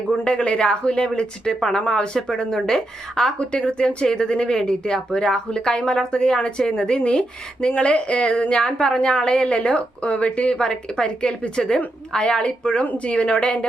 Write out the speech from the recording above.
ഗുണ്ടകളെ രാഹുലിനെ വിളിച്ചിട്ട് പണം ആവശ്യപ്പെടുന്നുണ്ട് ആ കുറ്റകൃത്യം ചെയ്തതിന് വേണ്ടിയിട്ട്. അപ്പോൾ രാഹുൽ കൈമലർത്തുകയാണ് ചെയ്യുന്നത്. നിങ്ങൾ ഞാൻ പറഞ്ഞ ആളെയല്ലല്ലോ വെട്ടി പരിക്കേൽപ്പിച്ചത്, അയാൾ ഇപ്പോഴും ജീവനോടെ എന്റെ